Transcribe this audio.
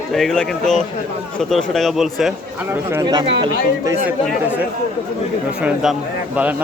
তো এগুলো কিন্তু 1700 টাকা বলছে। রসুনের দাম খালি কমতেইছে কমতেইছে, রসুনের দাম বাড়ে না।